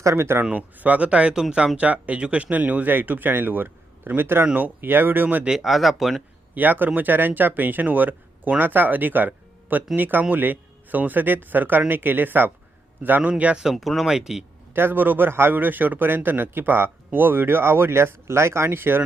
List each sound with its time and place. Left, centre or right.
0.0 s speech: right
0.5 s speech: right
5.5 s speech: centre
6.5 s speech: right
13.6 s speech: centre
14.7 s speech: right